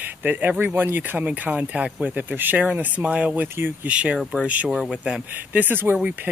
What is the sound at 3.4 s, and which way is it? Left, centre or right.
Speech, right.